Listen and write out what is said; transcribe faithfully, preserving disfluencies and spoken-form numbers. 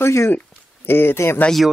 という、えー、内容。